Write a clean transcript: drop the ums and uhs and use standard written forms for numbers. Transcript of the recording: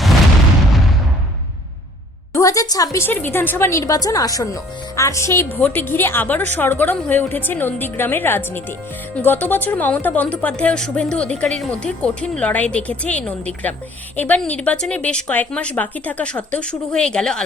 2026-এর বিধানসভা নির্বাচন আসন্ন, আর সেই ভোট ঘিরে আবারও সরগরম হয়ে উঠেছে নন্দীগ্রামের রাজনীতি। গত বছর মমতা বন্দ্যোপাধ্যায় ও শুভেন্দু অধিকারীর মধ্যে কঠিন লড়াই দেখেছে এই নন্দীগ্রাম। এবার নির্বাচনে বেশ কয়েক মাস বাকি থাকা সত্ত্বেও শুরু হয়ে গেল।